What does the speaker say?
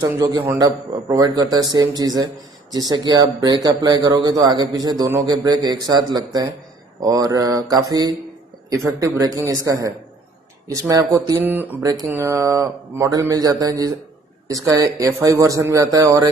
जो कि Honda provide करता है सेम चीज़ है, जिससे कि आप ब्रेक अप्लाई करोगे तो आगे पीछे दोनों के ब्रेक एक साथ लगते हैं और काफ़ी इफेक्टिव ब्रेकिंग इसका है। इसमें आपको 3 ब्रेकिंग मॉडल मिल जाते हैं। इसका FI version भी आता है और।